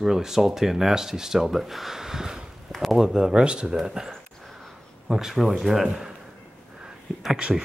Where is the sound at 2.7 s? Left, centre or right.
Centre.